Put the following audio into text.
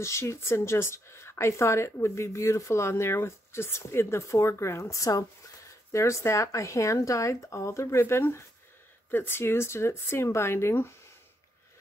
Sheets, and just I thought it would be beautiful on there with just in the foreground. So there's that. I hand dyed all the ribbon that's used in its seam binding.